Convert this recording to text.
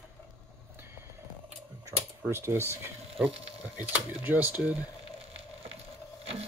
Drop the first disc. Oh, that needs to be adjusted.